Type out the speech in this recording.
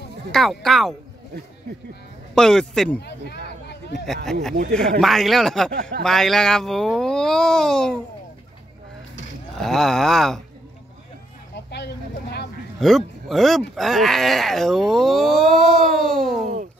99% มาอีกแล้วเหรอ มาอีกแล้วครับ โอ้ ฮึบ ฮึบ โอ้